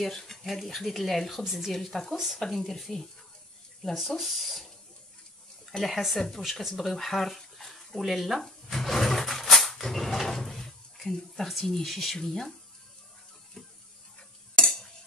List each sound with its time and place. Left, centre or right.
0.0 s speech: centre
1.8 s speech: centre
2.1 s speech: centre
5.7 s speech: centre
6.1 s speech: centre
6.4 s speech: centre
6.7 s a sound: centre
11.6 s speech: centre
14.5 s cutlery: centre